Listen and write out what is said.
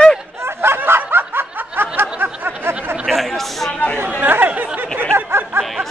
Nice. Nice.